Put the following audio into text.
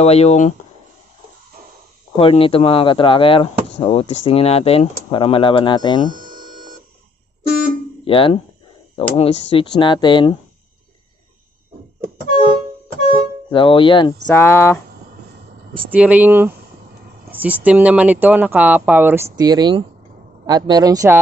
Yung horn nito mga ka-tracker. So testingin natin para malaman natin. Yan. So kung i-switch natin. So yan, sa steering system naman ito, naka power steering at meron siya.